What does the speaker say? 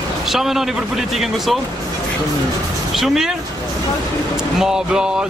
Qa menoni për politikën në Kosovë? Shumë mirë. Shumë mirë? Ma, bra,